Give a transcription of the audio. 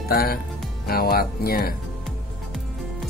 Kita ngawatnya.